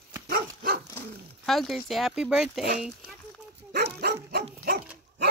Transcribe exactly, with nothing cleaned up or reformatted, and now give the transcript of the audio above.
Hug her, say happy birthday. Happy birthday.